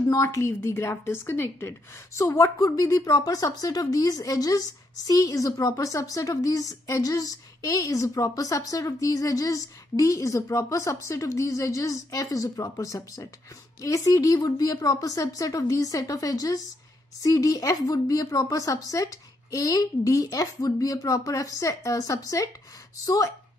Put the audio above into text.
Not leave the graph disconnected. So what could be the proper subset of these edges? C is a proper subset of these edges. A is a proper subset of these edges. D is a proper subset of these edges. F is a proper subset. ACD would be a proper subset of these set of edges. CDF would be a proper subset. ADF would be a proper subset. So